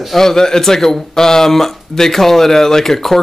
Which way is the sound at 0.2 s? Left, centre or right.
Centre.